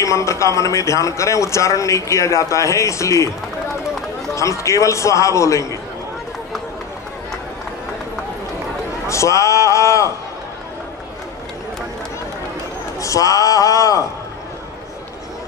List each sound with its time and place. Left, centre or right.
0.0 s a man's voice: left
4.4 s a man's voice: left
9.0 s a man's voice: left
13.0 s speech: left